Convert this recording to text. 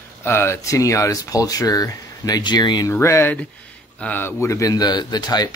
Taeniatus pulcher Nigerian red would have been the type.